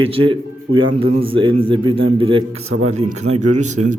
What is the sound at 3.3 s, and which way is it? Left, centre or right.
Speech, right.